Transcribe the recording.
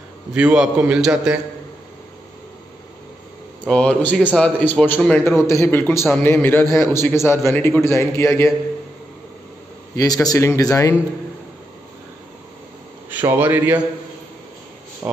View आपको मिल जाता है। और उसी के साथ इस वॉशरूम में एंटर होते ही बिल्कुल सामने मिरर है, उसी के साथ वैनिटी को डिज़ाइन किया गया। ये इसका ceiling design, shower area.